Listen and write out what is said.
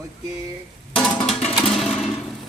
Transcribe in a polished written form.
Okay.